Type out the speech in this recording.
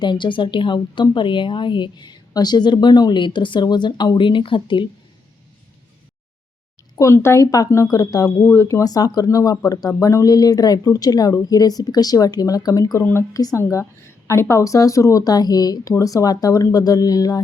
त्यांच्यासाठी हा उत्तम पर्याय आहे. असे जर बनवले तर सर्वजण आवडीने खातील. कोणताही पाक न करता, गूळ किंवा साखर न वापरता बनवलेले ड्रायफ्रूटचे लाडू. ही रेसिपी कशी वाटली मला कमेंट करून नक्की सांगा. आणि पावसाळा सुरू होत आहे, थोडंसं वातावरण बदललेलं आहे.